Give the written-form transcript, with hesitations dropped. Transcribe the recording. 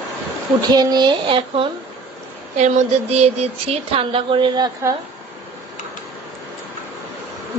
উঠিয়ে নিয়ে এখন এর মধ্যে দিয়ে দিচ্ছি ঠান্ডা করে রাখা।